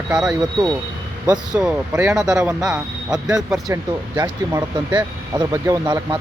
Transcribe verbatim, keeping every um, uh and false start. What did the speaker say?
ಸರ್ಕಾರ ಇವತ್ತು ಬಸ್ಸು ಪ್ರಯಾಣ ದರವನ್ನು ಹದಿನೈದು ಪರ್ಸೆಂಟು ಜಾಸ್ತಿ ಮಾಡುತ್ತಂತೆ. ಅದ್ರ ಬಗ್ಗೆ ಒಂದು ನಾಲ್ಕು ಮಾತು.